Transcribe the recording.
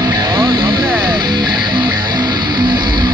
O, dobre.